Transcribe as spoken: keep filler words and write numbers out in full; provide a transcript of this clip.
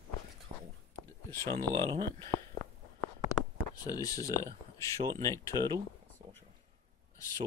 It's cold. Shine the light on it. So this is a short-necked turtle. Saw A saw.